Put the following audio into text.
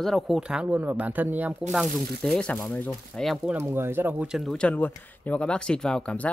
Rất là khô thoáng luôn, và bản thân em cũng đang dùng thực tế sản phẩm này rồi. Đấy, em cũng là một người rất là hôi chân thối chân luôn, nhưng mà các bác xịt vào cảm giác.